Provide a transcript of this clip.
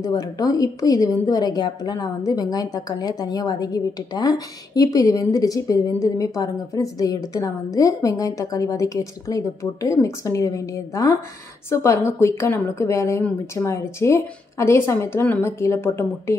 வரட்டும். இப்போ இது வெந்து வர கேப்பில் நான் வந்து வெங்காயம் தக்காளியாக தனியாக வதக்கி விட்டுட்டேன். இப்போ இது வெந்துடுச்சு. இப்போ இது வெந்ததுமே பாருங்கள் ஃப்ரெண்ட்ஸ், இதை எடுத்து நான் வந்து வெங்காயம் தக்காளி வதக்கி வச்சுருக்கேன், இதை போட்டு மிக்ஸ் பண்ணிட வேண்டியது தான். ஸோ பாருங்கள், குயிக்காக நம்மளுக்கு வேலையும் மிச்சமாகிடுச்சு. அதே சமயத்தில் நம்ம கீழே போட்ட முட்டை.